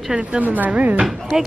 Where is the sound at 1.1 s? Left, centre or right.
Centre.